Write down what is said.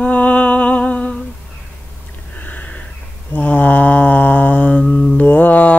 Quando.